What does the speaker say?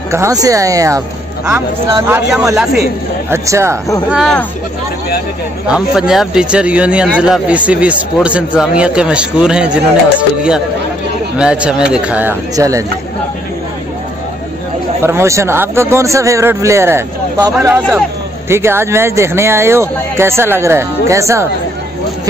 कहाँ से आए हैं आप? हम आलिया मोहल्ला से। अच्छा। हम पंजाब टीचर यूनियन जिला PCB sports इंतजामिया के मशकूर हैं जिन्होंने ऑस्ट्रेलिया मैच हमें दिखाया। चलें जी, प्रमोशन। आपका कौन सा फेवरेट प्लेयर है? बाबर आजम। ठीक है, आज मैच देखने आए हो, कैसा लग रहा है? कैसा?